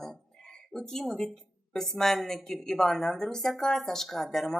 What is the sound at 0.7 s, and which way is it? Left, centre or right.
A woman's voice, centre.